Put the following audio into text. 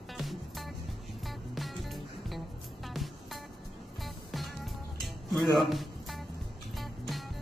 Yeah.